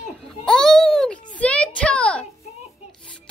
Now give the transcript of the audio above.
Oh, Santa!